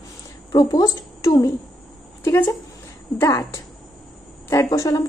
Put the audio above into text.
Proposed to me, ঠিক আছে? That, that বসালাম।